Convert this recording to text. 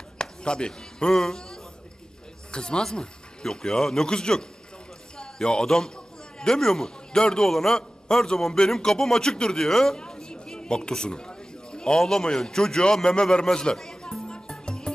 Tabii. Hı. Kızmaz mı? Yok ya, ne kızacak? Ya adam demiyor mu? Derdi olana her zaman benim kapım açıktır diye. Ha? Bak Tosun'um. Ağlamayan çocuğa meme vermezler.